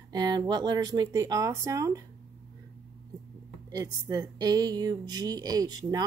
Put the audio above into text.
And what letters make the ah sound? It's the A-U-G-H, not.